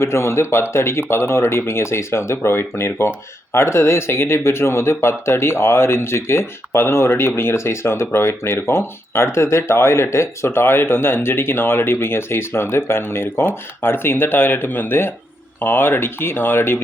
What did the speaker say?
Bedroom வந்து 10 அடிக்கு 11 அடி அப்படிங்கிற சைஸில் வந்து ப்ரொவைட் பண்ணியிருக்கோம். அடுத்தது செகண்டரி பெட்ரூம் வந்து 10 அடி 6 இன்ச்சுக்கு 11 அடி அப்படிங்கிற சைஸில் வந்து ப்ரொவைட் பண்ணியிருக்கோம். அடுத்தது toilet. So toilet வந்து 5 அடிக்கு 4 அடி அப்படிங்கிற சைஸில் வந்து பிளான் பண்ணியிருக்கோம். அடுத்து இந்த டாய்லெட்டும் வந்து 6 அடிக்கு 4 அடி.